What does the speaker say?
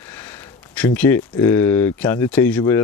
Çünkü kendi tecrübelerim.